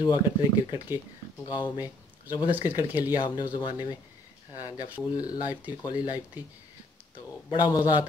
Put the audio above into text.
हुआ करते थे क्रिकेट के गाँव में। ज़बरदस्त क्रिकेट खेली है हमने उस ज़माने में, जब स्कूल लाइफ थी, कॉलेज लाइफ थी, तो बड़ा मज़ा आता।